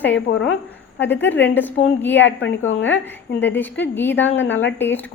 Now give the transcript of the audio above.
செய்ய போகிறோம். அதுக்கு 2 spoon key add பண்ணிக்கோங்க. இந்த டிஷ்க்கு கீ தாங்க நல்லா டேஸ்ட்.